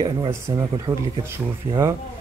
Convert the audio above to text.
أنواع السمك والحوت اللي كتشوفوا فيها.